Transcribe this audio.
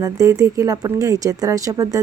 ते देखील आपण घ्यायचे. तर अशा पद्धतीने.